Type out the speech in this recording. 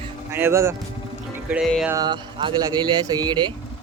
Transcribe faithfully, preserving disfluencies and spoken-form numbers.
आणि हे बघा, इकडे अं, आग लागलेली आहे सगळीकडे.